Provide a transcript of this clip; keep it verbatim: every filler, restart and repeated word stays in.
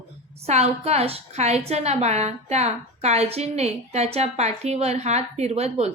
सावकाश खायचं ना बाळा, त्या काळजीने त्याच्या पाठीवर हात फिरवत बोलते.